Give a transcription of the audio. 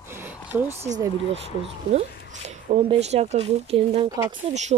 Sonra siz de biliyorsunuz bunu. 15 dakika Hulk yerinden kalksa bir şey.